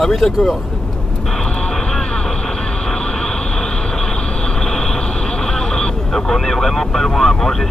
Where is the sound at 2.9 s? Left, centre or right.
Centre.